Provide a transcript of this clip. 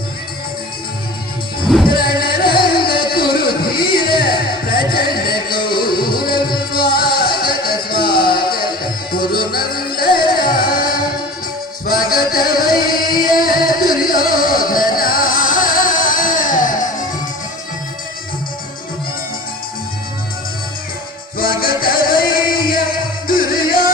ರಣರಂಗ ಕುರುಧೀರ ಪ್ರಚಂಡ ಗೌರವ ಸ್ವಾಗತ ಸ್ವಾಗತ ಕುರುನಂದನ ಸ್ವಾಗತವಯ್ಯ ದುರ್ಯೋಧನ. ಸ್ವಾಗತವಯ್ಯ.